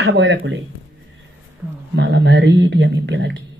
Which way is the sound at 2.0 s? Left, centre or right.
Right.